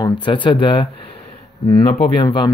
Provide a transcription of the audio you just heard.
CCD. No powiem Wam,